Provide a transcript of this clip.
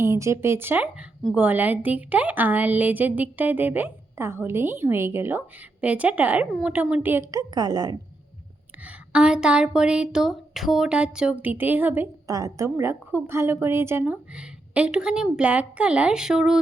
এই যে পেঁচার গলার দিকটায় আর লেজের দিকটায় দেবে, তাহলেই হয়ে গেল পেঁচাটার মোটামুটি একটা কালার। আর তারপরেই তো ঠোঁট আর চোখ দিতেই হবে, তা তোমরা খুব ভালো করেই জানো। একটুখানি ব্ল্যাক কালার সরু।